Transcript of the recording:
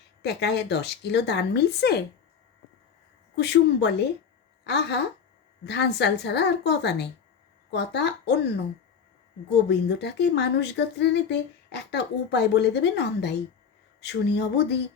টেকায় 10 kilo ধান মিলছে? কুসুম বলে, আহা, ধান চাল ছাড়া আর কথা নেই, কথা অন্য। গোবিন্দটাকে মানুষ গোত্রে নিতে একটা উপায় বলে দেবে নন্দাই। শুনি অবধি।